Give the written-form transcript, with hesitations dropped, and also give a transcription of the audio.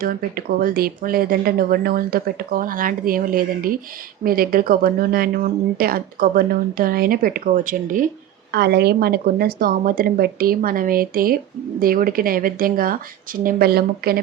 పెట్టుకోవాలి దీపం, లేదంటే నువ్వుల నూనెతో పెట్టుకోవాలి అలాంటిది ఏమీ లేదండి. మీ దగ్గర కొబ్బరి నూనె అయినా ఉంటే కొబ్బరి నూనెతో అయినా పెట్టుకోవచ్చండి. అలాగే మనకున్న స్తోమతను బట్టి మనమైతే దేవుడికి నైవేద్యంగా చిన్న బెల్లం ముక్కైనా.